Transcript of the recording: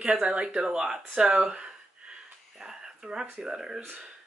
Because I liked it a lot. So yeah, the Roxxy letters.